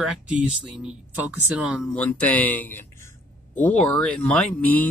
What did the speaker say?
Easily and you focus in on one thing, or it might mean